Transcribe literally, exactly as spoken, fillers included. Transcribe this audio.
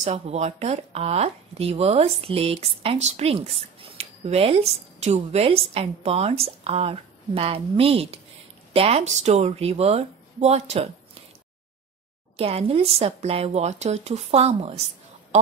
Of water are rivers, lakes and springs. Wells, tube wells and ponds are man-made. Dams store river water. Canals supply water to farmers.